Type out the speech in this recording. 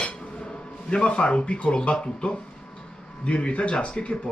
Andiamo a fare un piccolo battuto di olive taggiasche che poi